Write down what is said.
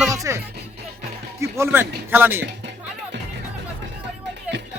আছে, কি বলবেন খেলা নিয়ে?